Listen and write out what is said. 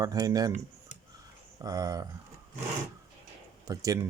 ให้แน่น ประเก็น